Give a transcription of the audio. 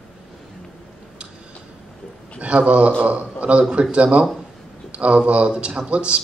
I have another quick demo of the templates.